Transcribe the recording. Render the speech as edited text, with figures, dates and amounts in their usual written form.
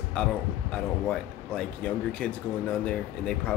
I don't want like younger kids going down there, and they probably.